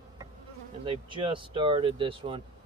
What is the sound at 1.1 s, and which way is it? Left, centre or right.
Speech, centre.